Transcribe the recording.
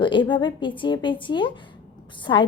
তো এভাবে পেঁচিয়ে পেঁচিয়ে সাইড।